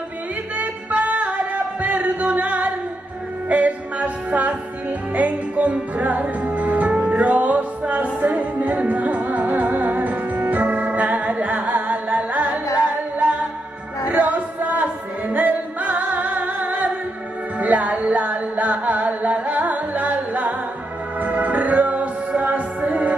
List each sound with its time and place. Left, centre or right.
0.6 s music: right
14.0 s music: right